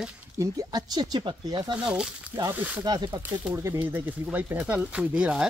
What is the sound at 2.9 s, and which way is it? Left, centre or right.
Speech, right.